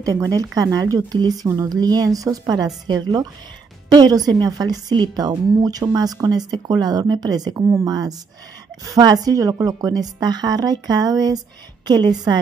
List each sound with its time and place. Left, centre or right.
0.0 s a woman's voice: centre